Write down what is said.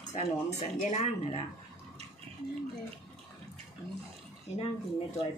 ตาหนอมกัน ยายนางนั่นล่ะ ยายนางที่แม่จอย